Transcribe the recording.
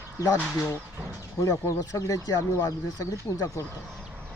नागदेव, खोड्या खोडवा सगळ्याची आम्ही वाघदेव सगळी पूजा करतो.